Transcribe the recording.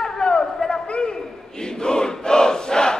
Carlos Serafín. Indulto xa!